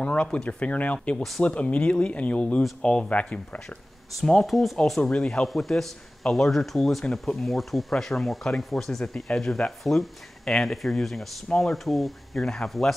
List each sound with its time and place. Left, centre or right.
0.0 s speech: left
4.2 s speech: centre
5.5 s speech: centre
11.7 s speech: centre